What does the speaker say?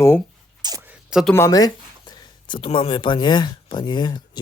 Co tu mamy? Co tu mamy, panie? Panie?